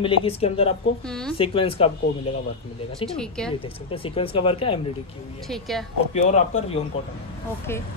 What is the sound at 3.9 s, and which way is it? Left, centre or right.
Speech, centre.